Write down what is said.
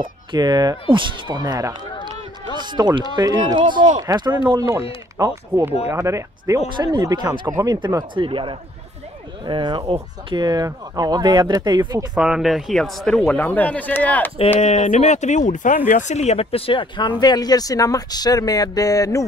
Och vad nära. Stolpe ut. Här står det 0-0. Ja, Håbo, jag hade rätt. Det är också en ny bekantskap, har vi inte mött tidigare. Ja, vädret är ju fortfarande helt strålande. Nu möter vi ordförande, vi har celebert besök. Han väljer sina matcher med.